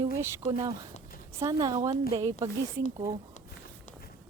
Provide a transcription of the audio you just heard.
Wish ko na sana one day pagising ko.